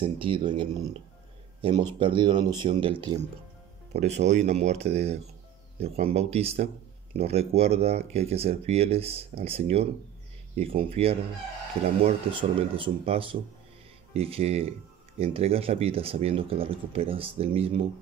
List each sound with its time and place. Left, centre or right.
0.0 s speech: right